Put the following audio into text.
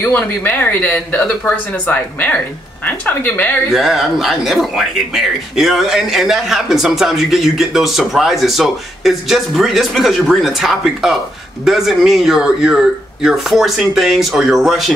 You want to be married, and the other person is like, married? I ain't trying to get married. Yeah, I never want to get married. You know, and that happens. Sometimes you get those surprises. So it's just because you bring the topic up doesn't mean you're forcing things or you're rushing.